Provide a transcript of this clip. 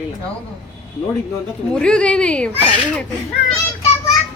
ನೋಡಿದ್ನು ಅಂತ. ಮುರಿಯುದೇನೆ.